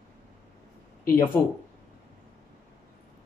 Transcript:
TFO.